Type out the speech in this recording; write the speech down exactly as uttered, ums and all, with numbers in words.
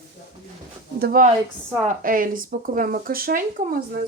два ікс ель з боковими кишеньками, знизу.